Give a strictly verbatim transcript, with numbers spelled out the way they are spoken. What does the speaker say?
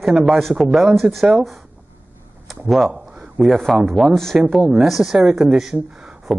Can a bicycle balance itself? Well, we have found one simple necessary condition for